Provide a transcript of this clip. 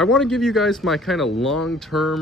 I want to give you guys my kind of long-term